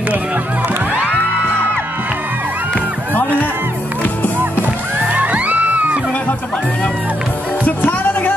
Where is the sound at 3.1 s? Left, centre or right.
Left.